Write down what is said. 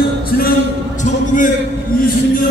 지난 1920년.